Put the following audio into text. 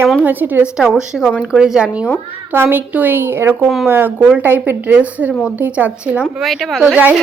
কেমন হয়েছে ড্রেসটা অবশ্যই কমেন্ট করে জানিও। তো আমি একটু এই এরকম গোল টাইপের ড্রেসের মধ্যেই চাচ্ছিলাম। তো যাই।